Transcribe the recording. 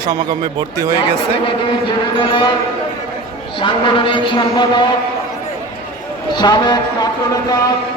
সমাগমে ভর্তি হয়ে গেছে। সাংগঠনিক সম্পাদক, সাবেক ছাত্রনেতা।